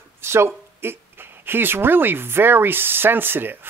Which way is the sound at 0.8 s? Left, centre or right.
Right.